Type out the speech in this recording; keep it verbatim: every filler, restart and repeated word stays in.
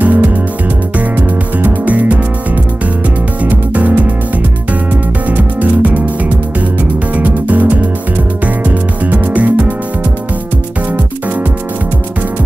(no speech)